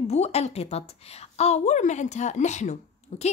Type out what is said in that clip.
القطط. Our معناتها نحن. Okay.